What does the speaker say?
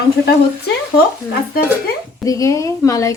মাংসটা হচ্ছে হোক আস্তে আস্তে। এদিকে মালাই।